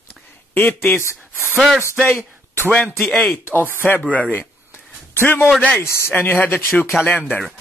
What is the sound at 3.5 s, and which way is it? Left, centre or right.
Speech, left.